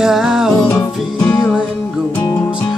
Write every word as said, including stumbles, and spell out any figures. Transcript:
How the feeling goes.